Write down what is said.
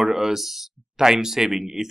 time saving. If